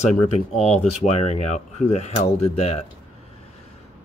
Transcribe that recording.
I'm ripping all this wiring out. Who the hell did that?